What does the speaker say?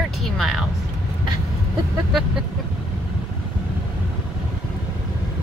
13 miles.